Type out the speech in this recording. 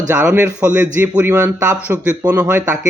জারণের ফলে যে পরিমাণ তাপ শক্তি উৎপন্ন হয় তাকে